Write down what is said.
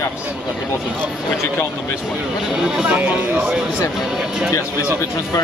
Gaps at the bottom, which you can't on this one. The same. Yes, this is the transparent.